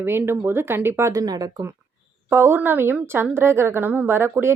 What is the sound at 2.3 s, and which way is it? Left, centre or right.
A woman's voice, right.